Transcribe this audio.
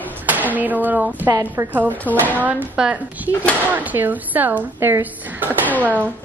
I made a little bed for Cove to lay on, but she didn't want to, so there's a pillow.